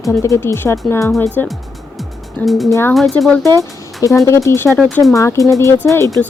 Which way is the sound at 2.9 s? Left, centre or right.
Centre.